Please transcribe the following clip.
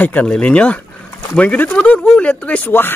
Ikan lelenya. Lumayan gede teman-teman. Lihat tuh guys. Wah,